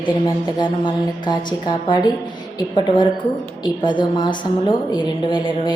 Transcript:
దినం ఎంతగానో మనల్ని కాచి కాపాడి ఇప్పటి వరకు ఈ 10వ మాసములో ఈ 2020.